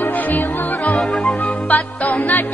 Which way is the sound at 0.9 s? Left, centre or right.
Centre.